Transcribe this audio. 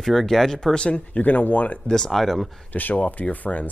If you're a gadget person, you're going to want this item to show off to your friends.